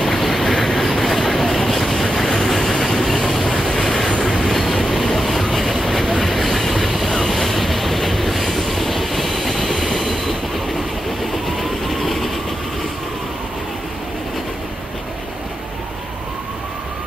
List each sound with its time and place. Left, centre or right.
0.0 s train: centre
4.1 s train: left
4.4 s train: centre
6.1 s vehicle: centre